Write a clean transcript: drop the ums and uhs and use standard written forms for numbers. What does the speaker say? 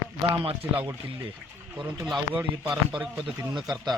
10 मार्चची लागवड केलेली आहे, परंतु लागवड ही पारंपरिक पद्धतीने न करता.